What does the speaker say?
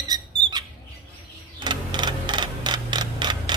(no speech)